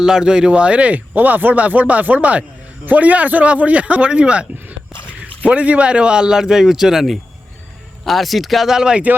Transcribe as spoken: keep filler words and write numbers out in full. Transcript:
আল্লাহর দই রে বা রে ও বা ফোড়বা ফোড়বা ফোড়বা ফড়িয়া আর সরবা ফড়িয়া ফড়ি দিবা ফড়ি দিবা রে বা আল্লাহর দই উচ্চ নানি। আর সিটকা জাল বাইতে।